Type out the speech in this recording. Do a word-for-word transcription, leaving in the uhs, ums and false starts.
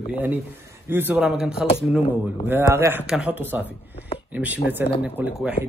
يعني يوتيوب راه ما كنتخلص منه ما والو، غير كنحط وصافي. يعني ماشي مثلا يقول لك واحد.